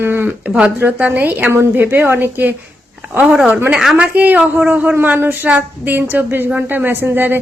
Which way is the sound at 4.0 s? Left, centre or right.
Right.